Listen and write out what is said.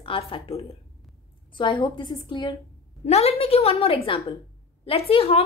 R factorial. So I hope this is clear. Now let me give one more example. Let's see how